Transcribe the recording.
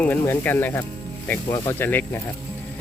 เหมือนกันนะครับ แต่หัวเขาจะเล็กนะครับ